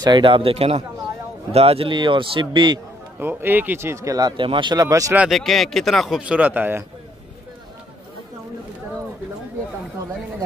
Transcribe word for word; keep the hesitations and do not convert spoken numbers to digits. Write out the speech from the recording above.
Side आप देखें ना, दाजली और सिब्बी वो एक ही चीज़ के लाते हैं माशाल्लाह। बछड़ा देखें कितना खूबसूरत आया।